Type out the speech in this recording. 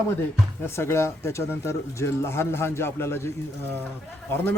मध्ये या सगळ्या, त्याच्यानंतर जे लहान लहान जे आपल्याला जे ऑर्नामेंट.